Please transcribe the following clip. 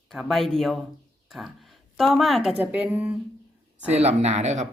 ค่ะใบเดียวค่ะ ต่อมาก็จะเป็น เซรั่มหน้าเด้อครับ